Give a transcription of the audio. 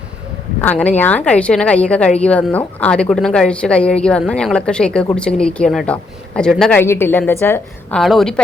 അങ്ങനെ ഞാൻ കഴിച്ചു, പിന്നെ കൈയൊക്കെ കഴുകി വന്നു. ആദ്യക്കൂട്ടനും കഴിച്ച് കൈ കഴുകി വന്നു. ഞങ്ങളൊക്കെ ഷേക്ക് കുടിച്ചിങ്ങനെ ഇരിക്കുകയാണ് കേട്ടോ. അജുട്ടനെ കഴിഞ്ഞിട്ടില്ല. എന്താ വെച്ചാൽ ആൾ ഒരു